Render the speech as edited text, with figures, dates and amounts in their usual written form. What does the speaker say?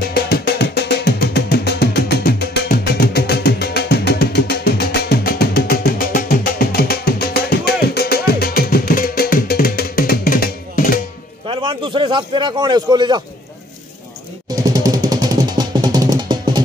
पहलवान दूसरे साथ तेरा कौन है, उसको ले जा।